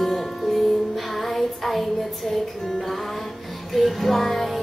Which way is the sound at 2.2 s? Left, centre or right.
Centre.